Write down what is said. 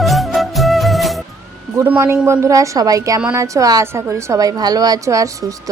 Good morning বন্ধুরা, সবাই কেমন আছো? আশা করি সবাই ভালো আছো আর সুস্থ।